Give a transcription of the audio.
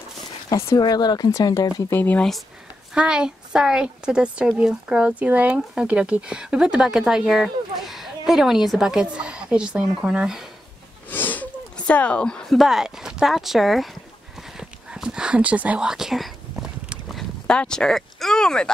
Yes, we were a little concerned there would be baby mice. Hi, sorry to disturb you. Girls, you laying? Okie dokie. We put the buckets out here. They don't want to use the buckets. They just lay in the corner. So, but Thatcher, hunch as I walk here. Thatcher, ooh, my back.